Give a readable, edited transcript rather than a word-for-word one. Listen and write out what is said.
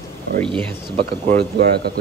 और ये है सुबह का गुरुद्वारा का।